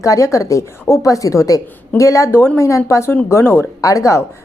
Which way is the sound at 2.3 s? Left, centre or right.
Left.